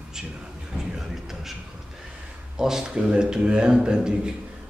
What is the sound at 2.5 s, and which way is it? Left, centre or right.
A man's voice, centre.